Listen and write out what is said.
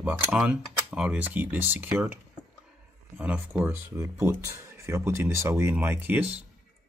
Back on. Always keep this secured. And of course, we'll put, if you're putting this away in my case,